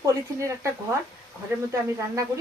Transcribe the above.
পলিথিনের একটা ঘর, ঘরের মধ্যে আমি রান্না করি।